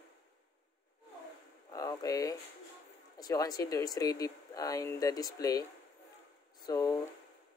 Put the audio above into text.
Okay, as you can see, there is ready in the display. So